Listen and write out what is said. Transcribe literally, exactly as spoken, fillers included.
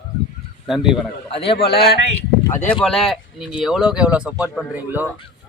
நன்றி, வணக்கம். அதே போல் அதே போல் நீங்கள் எவ்வளோக்கு எவ்வளோ சப்போர்ட் பண்ணுறீங்களோ.